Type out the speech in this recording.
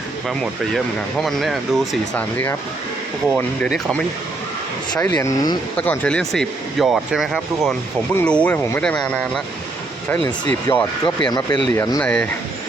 ว่าหมดไปเยอะเหมือนกัน เพราะมันเนี่ยดูสีสันสิครับ ทุกคนเดี๋ยวนี้เขาไม่ ใช้เหรียญแต่ก่อนใช้เหรียญ10หยอดใช่ไหมครับทุกคนผมเพิ่งรู้เลยผมไม่ได้มานานละ ใช้เหรียญ10หยอดก็เปลี่ยนมาเป็นเหรียญใน